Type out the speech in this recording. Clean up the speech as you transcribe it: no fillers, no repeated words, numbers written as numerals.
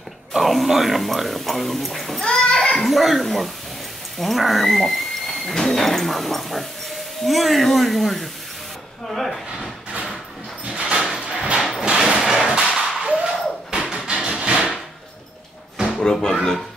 Oh my. All right. What up, ugly?